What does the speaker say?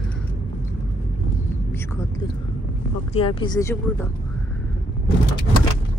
Üç katlı. Bak diğer pizzacı burada.